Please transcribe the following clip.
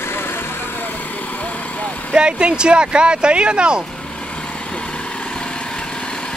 E aí, tem que tirar a carta aí ou não?